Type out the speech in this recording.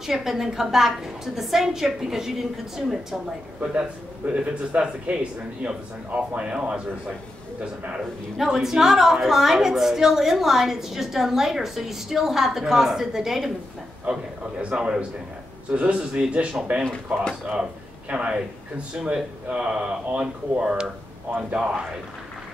Chip and then come back to the same chip because you didn't consume it till later. But if that's the case, then, you know, if it's an offline analyzer, it's like, it doesn't matter. Do you No, it's not offline, it's still inline, it's just done later, so you still have the cost of the data movement. Okay, that's not what I was getting at. So this is the additional bandwidth cost of, can I consume it on core, on die,